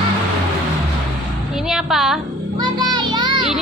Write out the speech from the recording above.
Ini apa? Ini.